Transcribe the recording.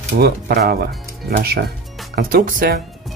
вправо наша конструкция.